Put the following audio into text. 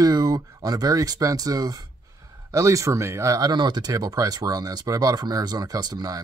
On a very expensive, at least for me, I don't know what the table price were on this, but I bought it from Arizona Custom Knives.